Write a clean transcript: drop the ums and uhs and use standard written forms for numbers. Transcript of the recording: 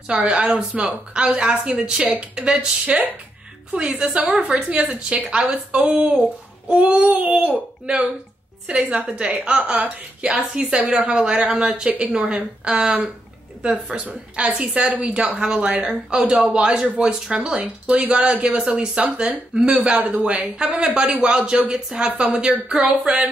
Sorry, I don't smoke. I was asking the chick. The chick? Please, if someone referred to me as a chick, I was, oh, no. Today's not the day. Uh-uh. He asked, he said we don't have a lighter. I'm not a chick. Ignore him. The first one. As he said, we don't have a lighter. Oh, doll, why is your voice trembling? Well, you gotta give us at least something. Move out of the way. How about my buddy Wild Joe gets to have fun with your girlfriend?